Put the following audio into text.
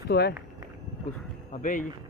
तो है कुछ। अबे।